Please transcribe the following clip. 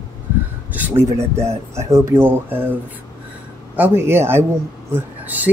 Just leave it at that. I hope you all have... Oh wait, yeah, I will see.